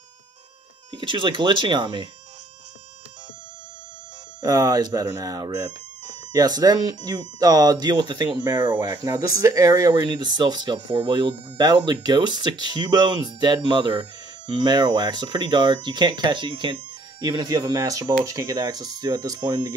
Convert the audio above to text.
Pikachu's like glitching on me. Ah, he's better now, rip. Yeah, so then you deal with the thing with Marowak. Now, this is the area where you need the Silph Scope for. Well, you'll battle the ghosts of Cubone's dead mother, Marowak. So pretty dark. You can't catch it. You can't, even if you have a Master Ball, which you can't get access to at this point in the